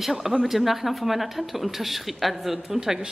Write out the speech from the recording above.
Ich habe aber mit dem Nachnamen von meiner Tante unterschrieben, also drunter geschrieben.